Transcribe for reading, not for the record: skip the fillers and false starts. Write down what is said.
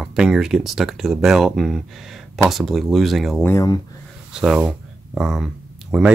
Fingers getting stuck into the belt and possibly losing a limb. So we made